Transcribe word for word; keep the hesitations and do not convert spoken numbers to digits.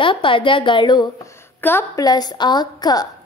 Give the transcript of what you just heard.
ಪದಗಳು. ಕ ಪ್ಲಸ್ ಅ ಕ.